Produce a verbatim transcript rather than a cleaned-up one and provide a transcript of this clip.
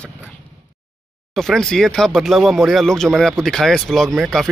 सकता है। तो फ्रेंड्स ये था बदला हुआ मौर्या लोक जो मैंने आपको दिखाया इस व्लॉग में। काफ़ी।